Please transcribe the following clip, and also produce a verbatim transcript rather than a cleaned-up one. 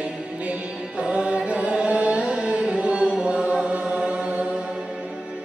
എന്നിൽ പകരുവാൻ.